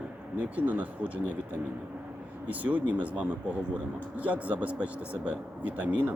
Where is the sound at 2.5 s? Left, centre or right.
Right.